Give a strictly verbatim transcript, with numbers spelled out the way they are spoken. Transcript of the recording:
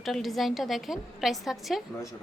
Total ডিজাইনটা দেখেন, price থাকছে নয়শো।